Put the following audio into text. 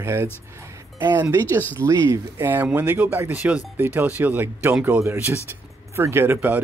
Heads, and they just leave. And when they go back to Shields, they tell Shields, like, don't go there, just forget about